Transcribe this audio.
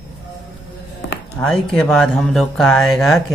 आई के बाद हम लोग का आएगा।